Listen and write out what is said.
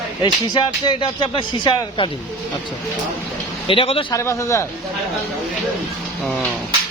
এই সীসা হচ্ছে, এটা হচ্ছে আপনার সীসার কাটিং। আচ্ছা, এটা কত? 5,500। ও।